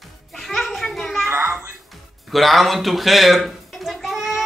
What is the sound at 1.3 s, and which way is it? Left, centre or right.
Music, right.